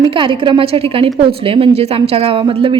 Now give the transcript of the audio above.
आम्ही कार्यक्रमाच्या ठिकाणी पोहोचलोय, म्हणजेच आमच्या गावामधलं.